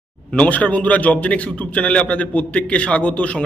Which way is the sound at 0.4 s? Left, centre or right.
Left.